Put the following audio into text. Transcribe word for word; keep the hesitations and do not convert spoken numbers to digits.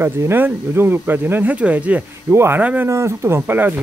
까지는 요 정도까지는 해줘야지. 요거 안 하면은 속도 너무 빨라가지고.